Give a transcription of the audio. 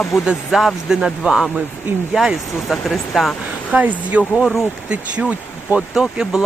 Буде завжди над вами в ім'я Ісуса Христа. Хай з Його рук течуть потоки.